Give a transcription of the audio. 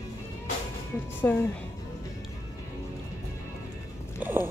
It's